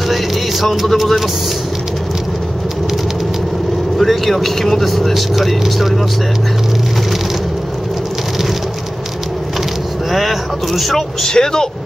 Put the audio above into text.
いいサウンドでございます。ブレーキの効きもですね、しっかりしておりましてですね。あと後ろシェード。